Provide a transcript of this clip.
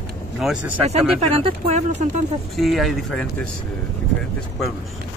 No es exactamente. ¿Es en diferentes pueblos entonces? Sí, hay diferentes pueblos.